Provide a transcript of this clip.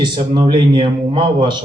Обновлением ума вашего.